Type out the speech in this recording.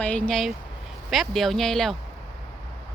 ใหญ่ แป๊บเดียวใหญ่แล้ว